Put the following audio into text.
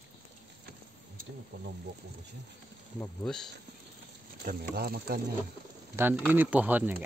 Itu pelombok bagus ya. Bagus. Ikan merah makannya. Dan ini pohonnya.